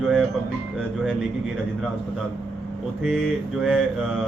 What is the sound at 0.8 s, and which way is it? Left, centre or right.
Speech, centre.